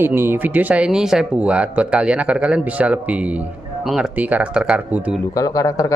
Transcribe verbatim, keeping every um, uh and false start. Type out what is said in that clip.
Ini video saya ini saya buat buat kalian agar kalian bisa lebih mengerti karakter karbu dulu. Kalau karakter